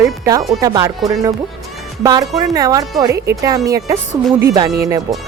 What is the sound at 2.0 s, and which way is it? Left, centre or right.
Speech, centre.